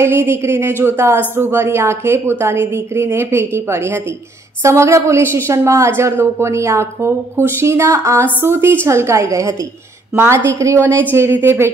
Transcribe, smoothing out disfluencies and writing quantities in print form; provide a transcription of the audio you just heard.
દીકરીને જોતા અશ્રુભરી આંખે પોતાની દીકરીને ભેટી પડી હતી. સમગ્ર પોલીસ સ્ટેશનમાં હાજર લોકોની આંખો ખુશીના આંસુથી છલકાઈ ગઈ હતી. મા દીકરીઓને જે રીતે ભેટી